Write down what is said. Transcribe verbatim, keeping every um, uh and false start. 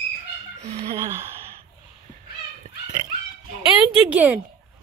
And again.